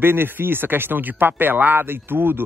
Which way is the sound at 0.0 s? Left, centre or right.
Right.